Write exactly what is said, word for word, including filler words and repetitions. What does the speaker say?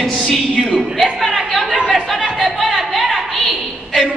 See you. Es para que otras personas te puedan ver a ti. And